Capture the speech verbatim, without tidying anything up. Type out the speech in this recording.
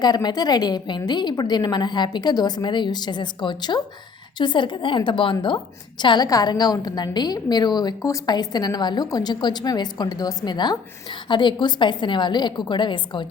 కారం అయితే రెడీ అయిపోయింది. ఇప్పుడు దీన్ని మనం హ్యాపీగా దోశ మీద యూస్ చేసేసుకోవచ్చు. చూసారు కదా ఎంత బాగుందో, చాలా కారంగా ఉంటుందండి. మీరు ఎక్కువ స్పైస్ తినని వాళ్ళు కొంచెం కొంచెమే వేసుకోండి దోశ మీద. అది ఎక్కువ స్పైస్ తినే వాళ్ళు ఎక్కువ కూడా వేసుకోవచ్చు.